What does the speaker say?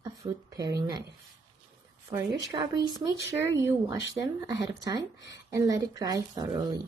A fruit paring knife. For your strawberries, make sure you wash them ahead of time and let it dry thoroughly.